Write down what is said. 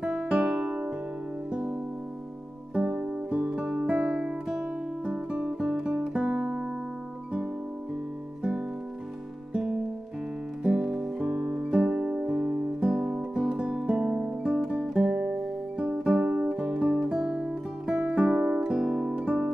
(no speech)